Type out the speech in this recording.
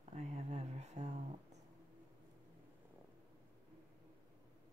I have ever felt.